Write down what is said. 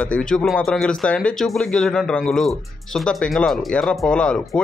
ఇవి చూపులు మాత్రం గెలుస్తాయండి. చూపులకు గెలిచేటువంటి రంగులు శుద్ధ పింగళాలు, ఎర్ర పోలాలు.